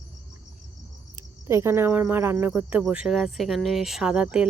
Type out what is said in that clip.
তো এখানে আমার মা রান্না করতে বসে গেছে। এখানে সাদা তেল।